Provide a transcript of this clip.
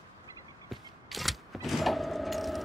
(no speech)